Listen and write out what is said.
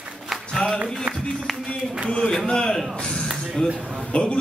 자, 여기 디디숙숙님 그 옛날 그 얼굴.